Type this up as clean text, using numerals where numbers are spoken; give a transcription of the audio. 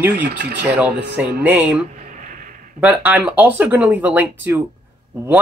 New YouTube channel of the same name. But I'm also going to leave a link to one.